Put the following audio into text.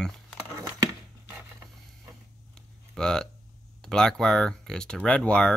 But the black wire goes to red wire.